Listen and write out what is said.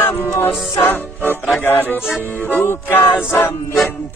Moça pra garantir o casamento.